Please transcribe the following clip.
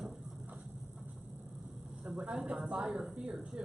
I Of what can think it's cause it. buyer fear too.